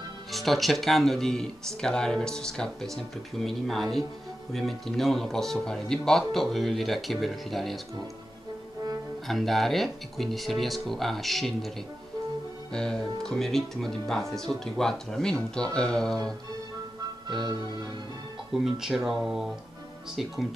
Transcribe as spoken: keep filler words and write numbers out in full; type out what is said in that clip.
Sto cercando di scalare verso scappe sempre più minimali, ovviamente non lo posso fare di botto, voglio vedere a che velocità riesco ad andare e quindi se riesco a scendere eh, come ritmo di base sotto i quattro al minuto, eh, eh, comincerò, sì, com-